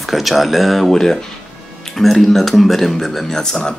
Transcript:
ከቻለ ወደ መሪነቱን በደንብ በሚያጸና።